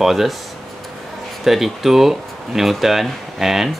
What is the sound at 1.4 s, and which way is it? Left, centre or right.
Speech, centre.